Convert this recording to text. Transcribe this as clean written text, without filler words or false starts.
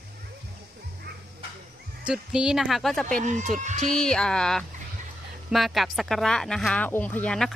จุดนี้นะคะก็จะเป็นจุดที่ มากราบสักการะนะคะ องค์พญานาค